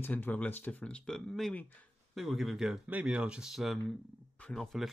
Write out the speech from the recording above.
Tend to have less difference, but maybe we'll give it a go. Maybe I'll just print off a little.